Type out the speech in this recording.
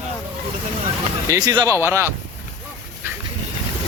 एसीचा भावारा.